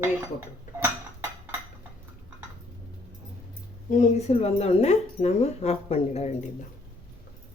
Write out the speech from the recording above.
Wait போட்டு 3 whistle வந்தோடனே நம்ம ஆஃப் பண்ணிட வேண்டியதுதான்.